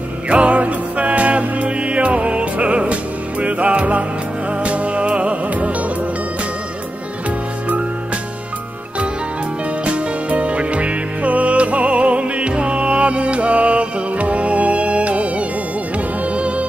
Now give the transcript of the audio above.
You're the family altar with our lives. When we put on the armor of the Lord.